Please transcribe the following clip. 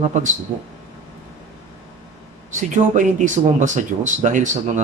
Pagsubok. Si Job ay hindi sumamba sa Diyos dahil sa mga